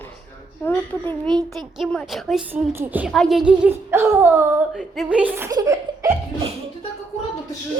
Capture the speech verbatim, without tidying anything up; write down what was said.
Ну, ви подивіться, які малюсінькі. Ай-яй-яй. О, дивись. Ну ти так акуратно, ти ж.